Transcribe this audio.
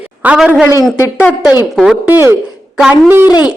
அவர்களின் திட்டத்தை போட்டு கண்ணீரை